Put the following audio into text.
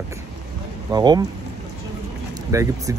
Warum? Da gibt es die